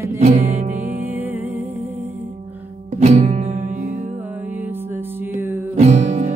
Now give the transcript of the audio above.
An idiot. Lunar, you are useless, you are.